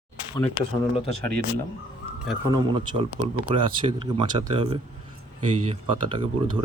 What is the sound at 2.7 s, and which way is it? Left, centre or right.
Speech, centre.